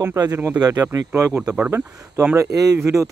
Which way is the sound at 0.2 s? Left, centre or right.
Right.